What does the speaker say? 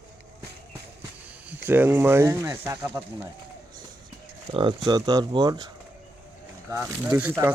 চ্যাংমাই। চাকাপাত মনে হয়। আচ্ছা, তারপর দেশি।